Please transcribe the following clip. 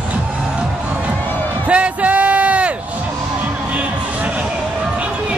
태세!